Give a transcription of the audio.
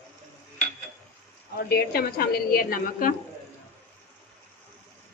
और 1.5 चम्मच हमने लिया नमक।